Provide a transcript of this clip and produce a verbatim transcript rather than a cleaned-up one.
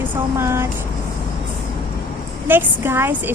You so much. Next, guys, is